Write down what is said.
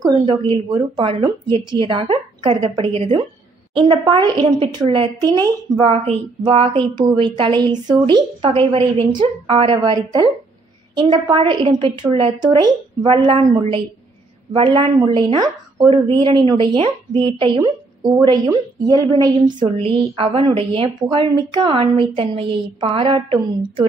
குறுந்தொகையில் ஒரு பாடலும் இயற்றியதாக கருதப்படுகிறது. இந்த பாடல் இடம்பெற்றுள்ள திணை வாகை. வாகை பூவை தலையில் சூடி பகைவரை வென்று ஆரவாரித்தல். இந்த பாடல் இடம்பெற்றுள்ள துறை வல்லான் முல்லை. வல்லான் முல்லைனா ஒரு வீரனினுடைய வீட்டையும் ஊரையும் இயல்பினையும் சொல்லி அவனுடைய புகழ்மிக்க ஆண்மைத்தன்மையை பாராட்டும் துறை.